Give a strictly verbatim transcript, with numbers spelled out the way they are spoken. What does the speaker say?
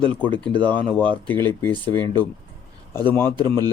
கொடுக்கின்றதான வார்த்தைகளை பேச வேண்டும். அது மாத்திரமல்ல.